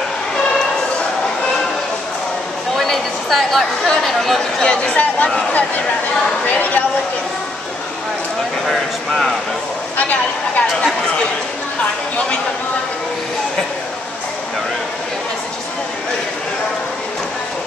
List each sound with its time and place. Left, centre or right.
2.7 s speech: centre
4.9 s speech: left
8.6 s speech: centre
9.9 s speech: left